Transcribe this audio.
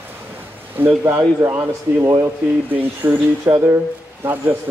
And those values are honesty, loyalty, being true to each other, not just